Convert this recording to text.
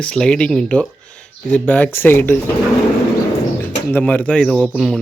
Sliding window. இது back side இந்த மாதிரி தான் இதை ஓப்பன் பண்ணணும்.